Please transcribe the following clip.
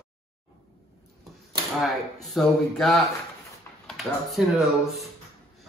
All right, so we got about 10 of those.